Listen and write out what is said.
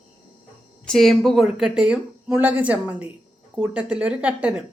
ചേമ്പ് കൊഴുക്കട്ടയും മുളക് ചമ്മന്തിയും, കൂട്ടത്തിലൊരു കട്ടനും.